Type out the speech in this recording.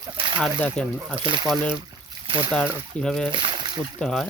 আর দেখেন আসলে কলের পোতার কীভাবে পুঁততে হয়।